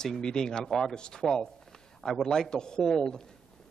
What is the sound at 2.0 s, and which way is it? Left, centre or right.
Speech, centre.